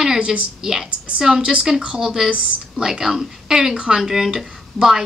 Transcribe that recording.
Just yet. So I'm just gonna call this like Erin Condren by